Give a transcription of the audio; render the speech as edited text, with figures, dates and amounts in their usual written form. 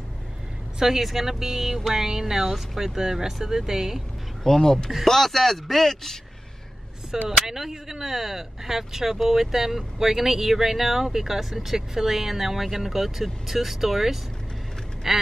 So he's gonna be wearing nails for the rest of the day. Well, I'm a boss ass bitch. So I know he's gonna have trouble with them. We're gonna eat right now. We got some Chick-fil-A and then we're gonna go to two stores.